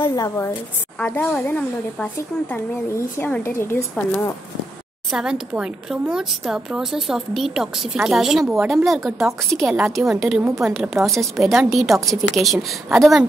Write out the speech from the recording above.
Levels. அதாவது நம்மளுடைய பசிக்கும் தன்மை அதை ஈஸியாக வந்துட்டு ரெடியூஸ் பண்ணும். Seventh point, promotes the process of detoxification. அதாவது நம்ம உடம்புல இருக்க டாக்ஸிக் எல்லாத்தையும் வந்துட்டு ரிமூவ் பண்ணுற ப்ராசஸ் பேர் தான் டீடாக்சிஃபிகேஷன். அதை வந்துட்டு.